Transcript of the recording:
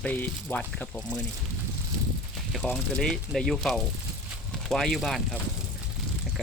ไปวัดครับผมมื้อนี้ เจ้าของก็เลยได้อยู่เฝ้า ควายอยู่บ้านครับ แล้วก